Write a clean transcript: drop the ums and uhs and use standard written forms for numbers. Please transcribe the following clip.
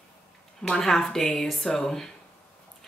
I'm on half days, so.